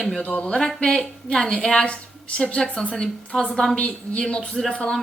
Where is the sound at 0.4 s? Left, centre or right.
Centre.